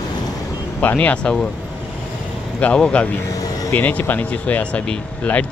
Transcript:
पाणी असावं, गावोगावी पिण्याची पाण्याची सोय असावी, लाईट.